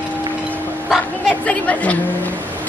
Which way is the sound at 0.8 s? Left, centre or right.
Centre.